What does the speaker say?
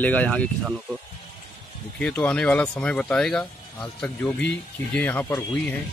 मिलेगा यहाँ के किसानों को? देखिए, तो आने वाला समय बताएगा। आज तक जो भी चीज़ें यहाँ पर हुई हैं।